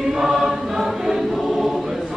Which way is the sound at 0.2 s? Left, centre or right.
Centre.